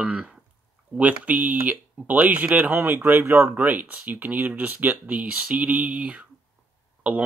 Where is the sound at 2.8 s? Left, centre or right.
Right.